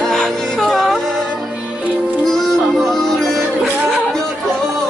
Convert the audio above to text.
눈물을 남겨도.